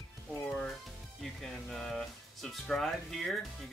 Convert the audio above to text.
Or you can subscribe here.